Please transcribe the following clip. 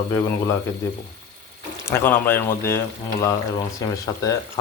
বেগুনগুলোকে দেব। এখন আমরা এর মধ্যে মূলা এবং সিমের সাথে।